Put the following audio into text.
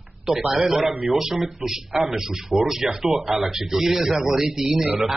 Το παρέλαβε. Τώρα μειώσαμε τους άμεσους φόρους, γι' αυτό άλλαξε και ο Κύριε Ζαγορίτη, είναι.